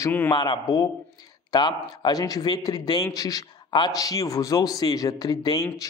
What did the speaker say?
Marabô, tá? A gente vê tridentes ativos, ou seja, tridente.